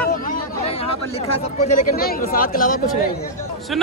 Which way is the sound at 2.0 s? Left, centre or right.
Left.